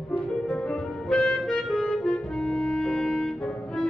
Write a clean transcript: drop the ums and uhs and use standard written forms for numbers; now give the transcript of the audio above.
(no speech)